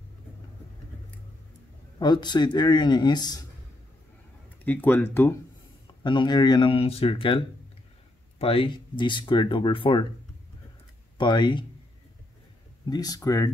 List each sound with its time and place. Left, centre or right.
2.0 s speech: centre
4.6 s speech: centre
11.1 s speech: centre
12.9 s speech: centre